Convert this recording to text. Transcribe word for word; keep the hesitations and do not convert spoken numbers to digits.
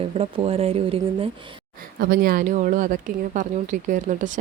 എവിടെ പോകാനായാലും ഒരുങ്ങുന്നത്. അപ്പം ഞാനും ഓളും അതൊക്കെ ഇങ്ങനെ പറഞ്ഞുകൊണ്ടിരിക്കുമായിരുന്നു കേട്ടോ.